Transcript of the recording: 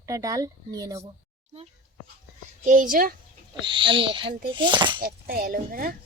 একটা ডাল নিয়ে নেব। এই যে আমি এখান থেকে একটা অ্যালোভেরা।